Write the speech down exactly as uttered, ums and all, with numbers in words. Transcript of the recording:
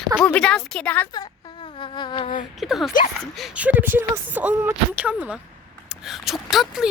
Bu biraz kedi hasta. Kedi hastası. Şöyle bir şeyin hastası olmamak imkanlı mı? Çok tatlı.